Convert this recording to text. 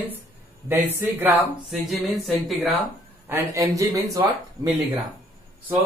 Decigram, CG means centigram and mg means what? Milligram. So